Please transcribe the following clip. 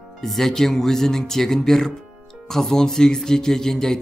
Зәкең өзінің тегін беріп, қыз 18-ге келгенде.